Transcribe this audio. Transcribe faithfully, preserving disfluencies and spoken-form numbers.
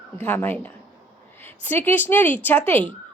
ঘামায় না। শ্রীকৃষ্ণের ইচ্ছাতেই।